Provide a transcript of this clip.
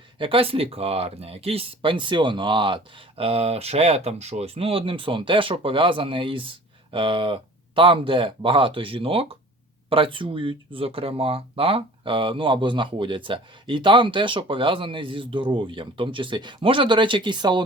Якась лікарня, якийсь пансіонат, ще там щось. Ну, одним словом, те, що пов'язане із там, де багато жінок працюють, зокрема, да? Ну або знаходяться. І там те, що пов'язане зі здоров'ям, в тому числі. Може, до речі, якийсь салон.